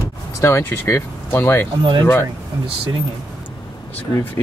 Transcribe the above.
It's no entry, Scriv. One way. I'm not entering. Right. I'm just sitting here. Scriv